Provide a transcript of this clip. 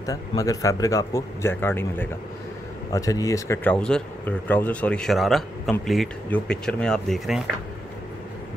है, मगर फैब्रिक आपको जैकार्ड ही मिलेगा। अच्छा जी, ये इसका ट्राउज़र सॉरी शरारा कंप्लीट जो पिक्चर में आप देख रहे हैं।